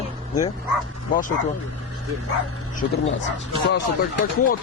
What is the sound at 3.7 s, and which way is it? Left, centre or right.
Speech, left.